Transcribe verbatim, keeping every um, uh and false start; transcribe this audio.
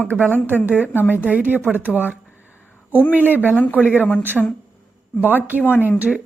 நமக்கு பலன் தந்து நம்மை தைரியப்படுத்துவார். உம்மிலே பலன் கொள்கிற மனுஷன் பாக்கியவான் என்று.